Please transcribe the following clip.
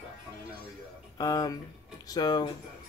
So.